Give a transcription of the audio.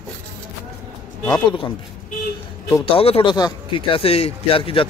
आप हो दुकान पे, तो बताओगे थोड़ा सा कि कैसे तैयार की जाती?